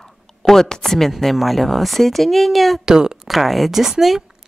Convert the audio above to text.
От цементно-эмалевого соединения до края десны.